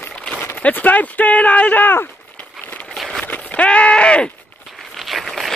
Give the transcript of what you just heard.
Jetzt bleib stehen, Alter! Hey!